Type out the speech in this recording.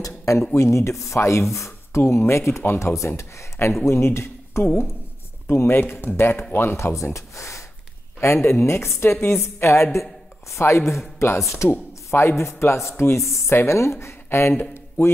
And we need 5 to make it 1000, and we need 2 to make that 1000. And next step is add 5 plus 2. 5 plus 2 is 7, and we